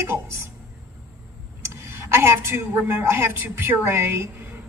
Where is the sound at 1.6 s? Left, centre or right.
Right.